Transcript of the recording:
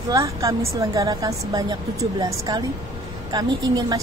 Telah kami selenggarakan sebanyak 17 kali. Kami ingin